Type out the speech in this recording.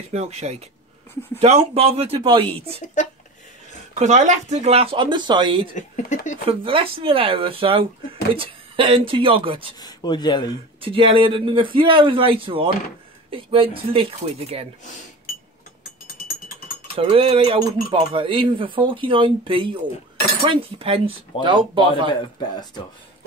Milkshake. Don't bother to buy it. Because I left the glass on the side for less than an hour or so. It turned to yoghurt. Or jelly. To jelly, and then a few hours later on, it went to liquid again. So really, I wouldn't bother. Even for 49p or 20 pence, don't bother. Buy a bit of better stuff.